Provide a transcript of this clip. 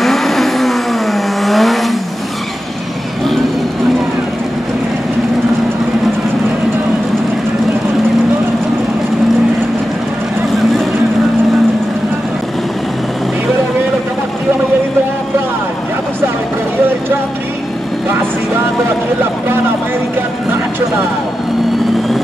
Dímelo, estamos activos, Miguelito Alfa. Ya tú sabes, corillo del Chucky, vacilando aquí en la Pan American National.